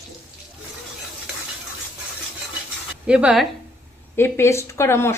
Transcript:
এবার এই পেস্ট করা।